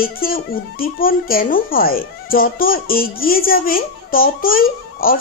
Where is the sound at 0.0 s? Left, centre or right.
Left.